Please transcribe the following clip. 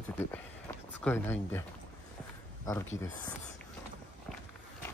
てて使えないんで歩きです。